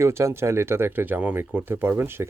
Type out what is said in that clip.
কেউ চান চাইলে এটাতে একটা জামা মেক করতে পারবেন।